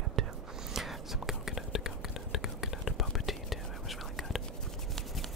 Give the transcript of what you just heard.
Too. Some coconut, coconut, coconut boba tea too. It was really good.